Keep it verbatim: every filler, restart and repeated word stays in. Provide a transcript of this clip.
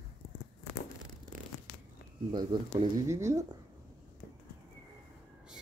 Un bel balcone vivibile.